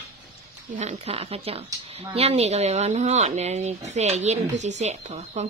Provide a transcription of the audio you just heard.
ຢູ່ຮ້ານຄ້າເຂົາເຈົ້າ. ຍາມນີ້ກໍແບບວ່າຮ້ອນແດ່ ນີ້ແຊ່ເຢັນຄືຊິແຊບ ເພາະວ່າຂອງ